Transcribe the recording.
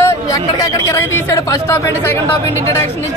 ఎక్కడికెక్కడికి ఎరగ తీసాడు. First half ఏంటి, second half ఏంటి, ఇంట్రడక్షన్ నుంచి.